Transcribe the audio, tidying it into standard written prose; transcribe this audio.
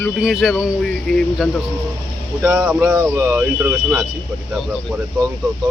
Looting হয়েছে এবং ওই জানতে পারছেন স্যার? ওটা আমরা ইন্টারোগেশনে আছি, বাকিটা আমরা পরে তদন্ত।